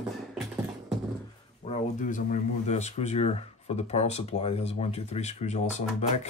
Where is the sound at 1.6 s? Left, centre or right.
Centre.